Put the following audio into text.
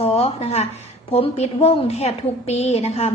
นะคะ ผมปิดวงแทบทุกปีนะคะ